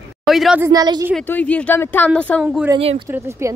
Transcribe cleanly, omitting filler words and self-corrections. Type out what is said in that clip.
Moi drodzy, znaleźliśmy tu i wjeżdżamy tam na samą górę. Nie wiem, które to jest piętro.